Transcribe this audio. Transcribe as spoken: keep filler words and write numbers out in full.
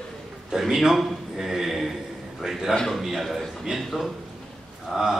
Termino eh, reiterando mi agradecimiento a